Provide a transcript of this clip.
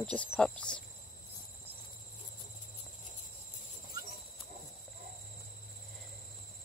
Just pups.